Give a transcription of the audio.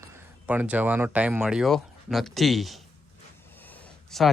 પણ જવાનો ટાઈમ મળ્યો નથી.